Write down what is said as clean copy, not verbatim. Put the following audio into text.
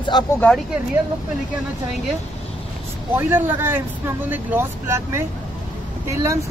आपको गाड़ी के रियर लुक पे लेके आना चाहेंगे। स्पॉइलर लगाया है इसमें हम लोगों ने ग्लॉस ब्लैक में, टेल लैम्प्स।